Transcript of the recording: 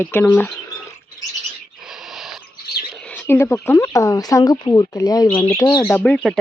வைக்கணுங்க. இந்த பக்கம் சங்குப்பூ இருக்கு இல்லையா, இது வந்துட்டு டபுள் பெட்டல்.